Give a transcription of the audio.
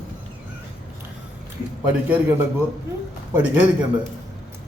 പഠിക്കാതിരിക്കണ്ടോ? പഠിക്കാതിരിക്കണ്ടേ?